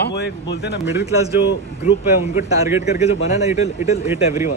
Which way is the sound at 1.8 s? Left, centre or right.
Left.